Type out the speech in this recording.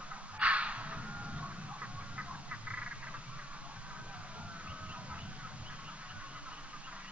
(no speech)